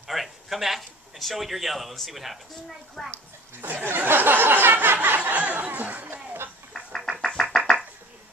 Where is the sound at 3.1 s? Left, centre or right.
Right.